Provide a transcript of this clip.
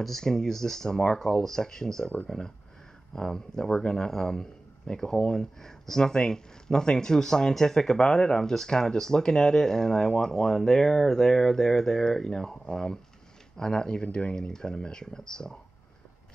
I'm just going to use this to mark all the sections that we're gonna make a hole in. There's nothing too scientific about it. I'm just kind of just looking at it, and I want one there, there, there, there. You know, I'm not even doing any kind of measurement. So.